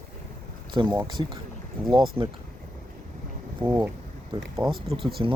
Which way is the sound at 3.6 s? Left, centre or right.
Centre.